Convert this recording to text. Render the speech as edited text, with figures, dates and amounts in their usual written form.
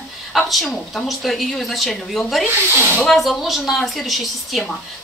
А почему? Потому что ее изначально в ее алгоритм была заложена следующая система.